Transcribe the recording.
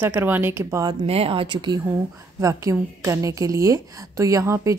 करवाने के बाद मैं आ चुकी हूँ वैक्यूम करने के लिए। तो यहाँ पे।